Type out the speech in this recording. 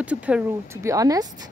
To Peru, to be honest.